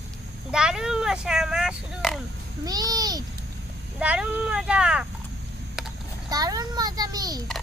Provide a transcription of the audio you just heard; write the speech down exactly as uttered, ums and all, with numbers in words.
দারুণ মজা mushroom. Meet. দারুণ মজা। দারুণ মজা মিট।